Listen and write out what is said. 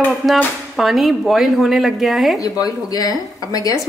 अब अपना पानी बॉईल होने लग गया है। ये बॉईल हो गया है। अब मैं गैस।